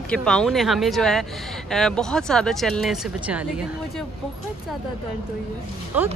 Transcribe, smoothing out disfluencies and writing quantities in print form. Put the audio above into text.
के पाँव ने हमें जो है बहुत ज़्यादा चलने से बचा लिया। लेकिन मुझे बहुत ज़्यादा दर्द हुई है।